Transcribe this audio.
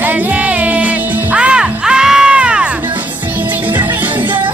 And hip. Ah! Ah!